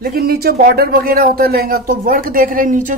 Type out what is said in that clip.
लेकिन नीचे बॉर्डर वगैरह होता है लहंगा, तो वर्क देख रहे हैं नीचे।